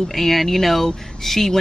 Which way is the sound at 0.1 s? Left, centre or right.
Centre.